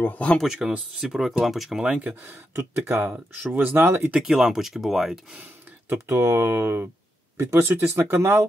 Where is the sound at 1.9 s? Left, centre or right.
Right.